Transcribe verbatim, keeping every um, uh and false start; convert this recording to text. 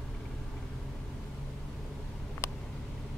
(no speech)